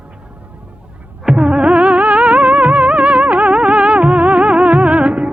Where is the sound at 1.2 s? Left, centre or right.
Centre.